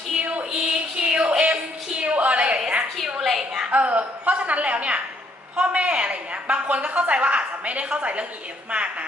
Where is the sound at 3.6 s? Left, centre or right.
Right.